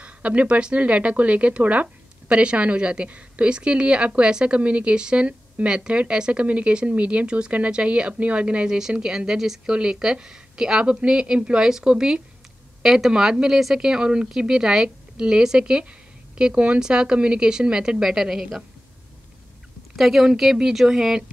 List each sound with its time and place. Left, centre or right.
0.0 s a woman's voice: right
8.6 s a woman's voice: centre
20.0 s a woman's voice: centre